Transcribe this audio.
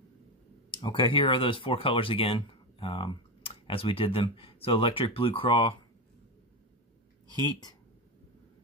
Okay, here are those four colors again as we did them. So Electric Blue Craw, Heat,